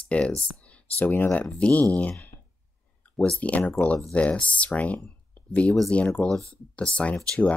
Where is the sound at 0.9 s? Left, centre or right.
Left.